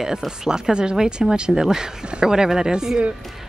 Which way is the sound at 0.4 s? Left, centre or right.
Centre.